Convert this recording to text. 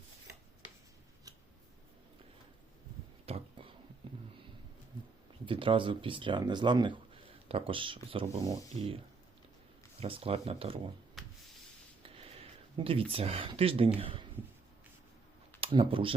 Так, відразу після незламних також зробимо і розклад на таро. Ну, дивіться, тиждень напружений.